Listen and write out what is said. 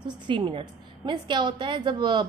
To 3 minutes. Means क्या होता है, जब